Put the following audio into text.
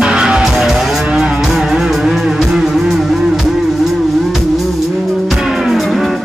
(no speech)